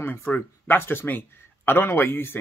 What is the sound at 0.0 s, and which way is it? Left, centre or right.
Speech, left.